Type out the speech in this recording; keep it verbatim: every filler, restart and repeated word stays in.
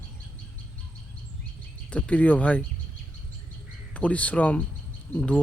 তো প্রিয় ভাই, পরিশ্রম।